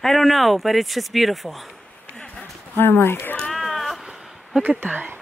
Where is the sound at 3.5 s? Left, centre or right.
Centre.